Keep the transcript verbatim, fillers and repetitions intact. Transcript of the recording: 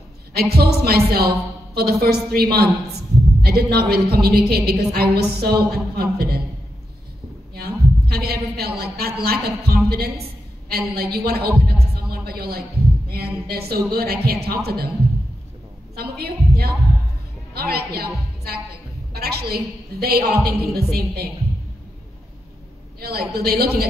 I closed myself for the first three months. I did not really communicate because I was so unconfident. Yeah? Have you ever felt like that lack of confidence and like you want to open up to someone, but you're like, man, they're so good, I can't talk to them? Some of you? Yeah? All right, yeah, exactly. But actually, they are thinking the same thing. They're like, they're looking at.